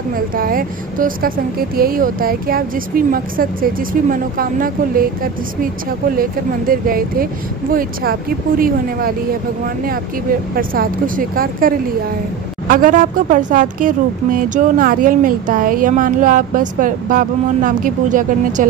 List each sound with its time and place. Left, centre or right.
0.3 s speech: right
6.7 s speech: right
10.5 s speech: right